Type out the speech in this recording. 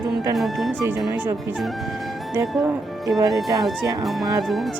রুমটা নতুন, সেই জন্যই সব কিছু দেখো। এবার এটা হচ্ছে আমার রুম।